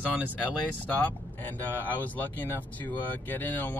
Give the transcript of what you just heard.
On his LA stop, and I was lucky enough to get in on